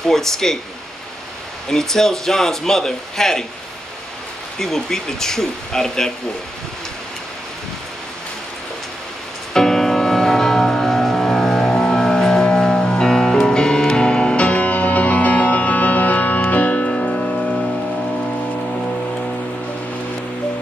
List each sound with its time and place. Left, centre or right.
0.0 s a man's voice: centre
1.7 s a man's voice: centre
4.6 s a man's voice: centre
9.5 s music: centre